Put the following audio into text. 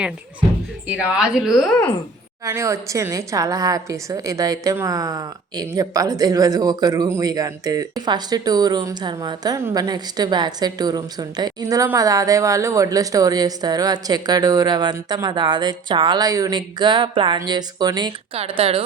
ఈ రాజులు. కానీ వచ్చింది, చాలా హ్యాపీస్. ఇదైతే మా ఏం చెప్పాలో తెలియదు, ఒక రూమ్ ఇక అంతే. ఫస్ట్ 2 రూమ్స్ అనమాట, next back side 2 rooms ఉంటాయి. ఇందులో మా దాదయ్య వాళ్ళు వడ్లు స్టోర్ చేస్తారు. ఆ చెక్క డోర్ అవంతా మా దాదయ్య చాలా యూనిక్గా ప్లాన్ చేసుకొని కడతాడు.